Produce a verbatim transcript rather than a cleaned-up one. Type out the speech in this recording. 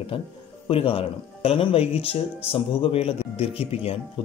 കിട്ടാൻ ഒരു കാരണം. ചലനം വൈകിച്ച് സംഭോഗവേള ദീർഘിപ്പിക്കാൻ.